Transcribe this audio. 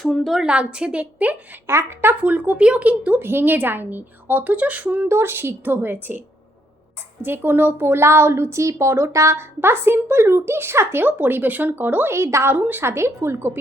সুন্দর লাগছে দেখতে, একটা ফুলকপিও কিন্তু ভেঙে যায়নি, অথচ সুন্দর সিদ্ধ হয়েছে। যে কোনো পোলাও, লুচি, পরোটা বা সিম্পল রুটির সাথেও পরিবেশন করো এই দারুণ স্বাদের ফুলকপি।